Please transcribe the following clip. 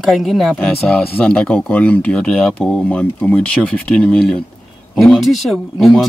Kaingine hapo. Sawa, sasa nataka ucall mtu yote hapo umuitishe 15 million. Nimtishe.